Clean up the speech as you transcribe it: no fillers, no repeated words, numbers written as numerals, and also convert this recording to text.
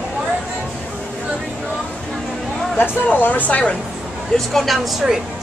That's not an alarm, a siren. They're just going down the street.